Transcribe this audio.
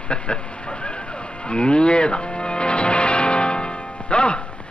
நீயே தான்.